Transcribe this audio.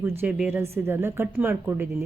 ಗುಜ್ಜೆ ಬೇರಲ್ಸ್ ಇದನ್ನು ಕಟ್ ಮಾಡ್ಕೊಂಡಿದ್ದೀನಿ.